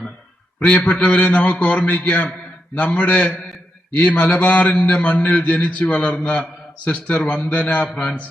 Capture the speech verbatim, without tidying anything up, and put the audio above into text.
പ്രിയപ്പെട്ടവരെ, നമുക്ക് ഓർമ്മിക്കാം, നമ്മുടെ ഈ മലബാറിന്റെ മണ്ണിൽ ജനിച്ചു വളർന്ന സിസ്റ്റർ വന്ദന ഫ്രാൻസിസ്.